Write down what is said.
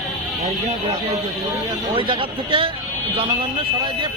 ওই জায়গা থেকে জনগণের সরাই দিয়ে।